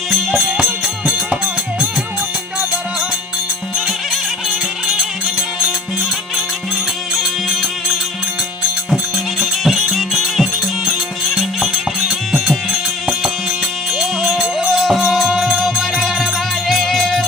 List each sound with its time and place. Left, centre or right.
0.3 s music: centre
7.1 s music: centre
8.9 s music: centre
9.7 s music: centre
11.3 s music: centre
13.9 s music: centre